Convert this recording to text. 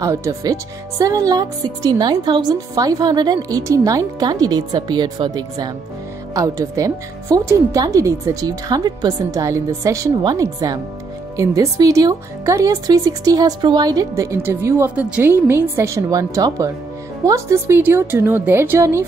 Out of which 7,69,589 candidates appeared for the exam. Out of them, 14 candidates achieved 100 percentile in the Session 1 exam. In this video, Careers360 has provided the interview of the JEE Main Session 1 topper. Watch this video to know their journey.